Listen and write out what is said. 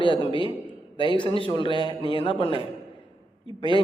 முடியாது தம்பி. தயவு செஞ்சு சொல்கிறேன், நீ என்ன பண்ணு, இப்போயே.